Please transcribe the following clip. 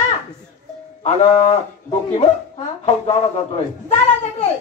अन डोकीमा? हा। हाव जाडा जट रे। जाडा जट रे।